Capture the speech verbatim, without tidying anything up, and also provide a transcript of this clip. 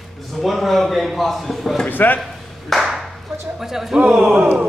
This is a one-round game hostage. We set? Watch out. Watch out. Watch out. Whoa.